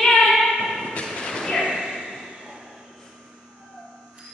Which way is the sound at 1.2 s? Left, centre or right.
Centre.